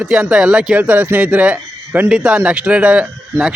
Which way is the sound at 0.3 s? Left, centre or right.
Centre.